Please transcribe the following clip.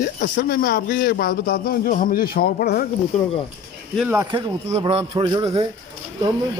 असल में मैं आपको ये बात बताता हूँ, जो हमें जो शौक पड़ा था ना कबूतरों का, ये लाखे कबूतर से बड़ा, हम छोटे छोटे थे तो हम।